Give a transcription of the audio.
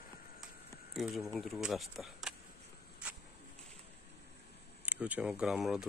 ଇଏ ହେଉଛି ମନ୍ଦିରକୁ ରାସ୍ତା। ଇଏ ହେଉଛି ଆମ ଗ୍ରାମର।